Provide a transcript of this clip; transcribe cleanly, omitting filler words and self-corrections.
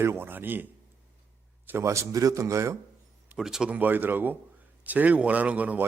원하니? 제가 말씀드렸던가요? 우리 초등부 아이들하고 제일 원하는 거는.